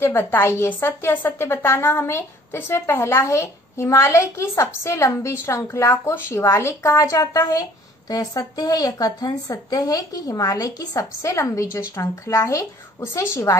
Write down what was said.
बताइए। सत्य असत्य बताना हमें। तो इसमें पहला है, हिमालय की सबसे लंबी श्रृंखला को शिवालिक कहा जाता है। तो यह सत्य है, यह कथन सत्य है कि हिमालय की सबसे लंबी जो श्रृंखला है उसे शिवालिक।